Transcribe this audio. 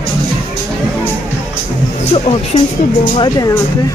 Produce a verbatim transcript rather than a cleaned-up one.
So options तो बहुत हैं यहाँ पे।